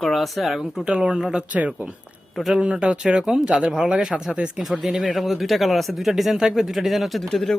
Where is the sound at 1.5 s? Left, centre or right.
Right.